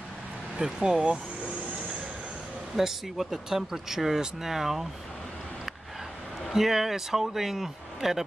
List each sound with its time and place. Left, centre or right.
0.6 s speech: centre
2.7 s speech: centre
6.5 s speech: centre